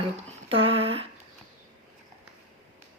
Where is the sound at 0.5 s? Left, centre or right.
Right.